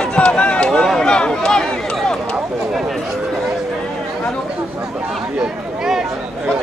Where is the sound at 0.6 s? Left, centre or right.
Centre.